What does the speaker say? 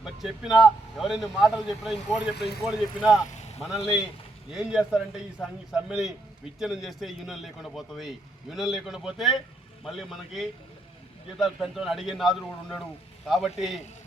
మరి చెప్పినా, ఎవరైనా మాటలు చెప్పినా, ఇంకోటి చెప్పినా, ఇంకోటి చెప్పినా మనల్ని ఏం చేస్తారంటే ఈ సమ్మెని విచ్ఛిన్నం చేస్తే యూనియన్ లేకుండా పోతుంది. యూనియన్ లేకుండా పోతే మళ్ళీ మనకి జీతాలు పెంచమని అడిగే నాదుడు కూడా ఉండడు. కాబట్టి.